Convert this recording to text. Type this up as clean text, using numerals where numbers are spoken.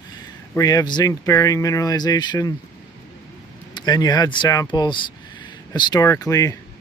where you have zinc-bearing mineralization, and you had samples historically.